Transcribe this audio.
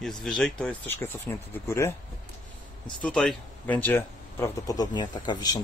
Jest wyżej, to jest troszkę cofnięte do góry. Więc tutaj będzie prawdopodobnie taka wisząca.